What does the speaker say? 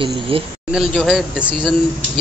लिए। फाइनल जो है डिसीज़न।